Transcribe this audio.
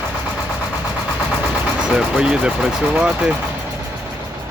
Все, поїде працювати.